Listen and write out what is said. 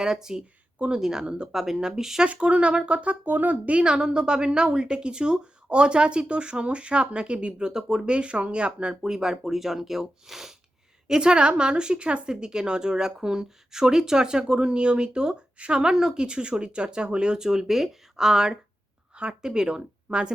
বেড়াচ্ছি, কোনো দিন আনন্দ পাবেন না। বিশ্বাস করুন আমার কথা, কোনো দিন আনন্দ পাবেন না। উল্টে কিছু অযাচিত সমস্যা আপনাকে বিব্রত করবে, সঙ্গে আপনার পরিবার পরিজনকেও। এছাড়া মানসিক স্বাস্থ্যের দিকে নজর রাখুন, শরীর চর্চা করুন নিয়মিত, সামান্য কিছু শরীরচর্চা হলেও চলবে। আর হাঁটতে বেরোন মাঝে।